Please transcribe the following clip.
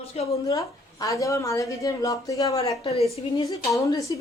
নমস্কার বন্ধুরা, আজ আবার mother kitchen blog থেকে আবার একটা রেসিপি নিয়েছি, কমন রেসিপি।